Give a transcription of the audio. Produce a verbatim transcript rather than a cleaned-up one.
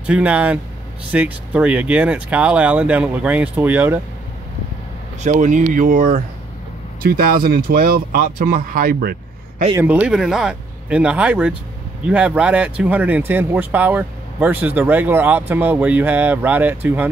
two nine six three. Again, it's Kyle Allen down at LaGrange Toyota, showing you your two thousand twelve Optima Hybrid. Hey, and believe it or not, in the hybrids, you have right at two hundred and ten horsepower versus the regular Optima where you have right at two hundred.